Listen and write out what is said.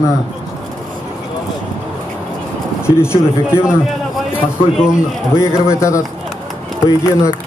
Чересчур эффективно, поскольку он выигрывает этот поединок.